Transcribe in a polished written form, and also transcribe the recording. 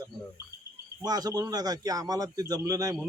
मग असं म्हणू नका की आम्हाला ते जमलं नाही म्हणून.